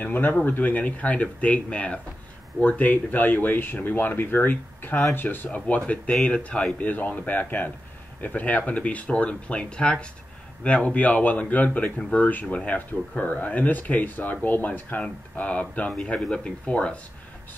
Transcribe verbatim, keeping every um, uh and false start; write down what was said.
And whenever we're doing any kind of date math or date evaluation, we want to be very conscious of what the data type is on the back end. If it happened to be stored in plain text, that would be all well and good, but a conversion would have to occur. Uh, in this case, uh, GoldMine's kind of uh, done the heavy lifting for us.